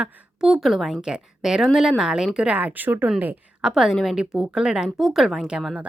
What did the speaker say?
പൂക്കൾ വാങ്ങിക്കാൻ. വേറെ ഒന്നുമില്ല, നാളെ എനിക്കൊരു ആഡ് ഷൂട്ടുണ്ടേ. അപ്പോൾ അതിനുവേണ്ടി പൂക്കളിടാൻ പൂക്കൾ വാങ്ങിക്കാൻ വന്നതാണ്.